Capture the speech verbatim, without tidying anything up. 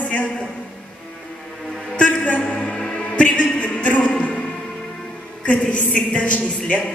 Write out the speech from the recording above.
Всякому. Только привыкнуть трудно к этой всегдашней слякоти.